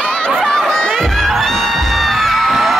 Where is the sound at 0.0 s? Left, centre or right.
Left.